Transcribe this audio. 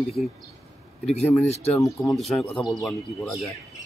দেখি education minister, মুখ্যমন্ত্রীর সঙ্গে কথা বলবো আমি, কি করা যায়।